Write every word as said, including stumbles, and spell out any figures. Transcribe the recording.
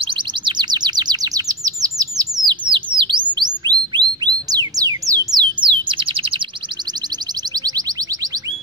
(no speech)